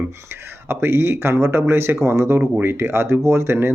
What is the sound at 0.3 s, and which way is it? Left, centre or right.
Speech, right.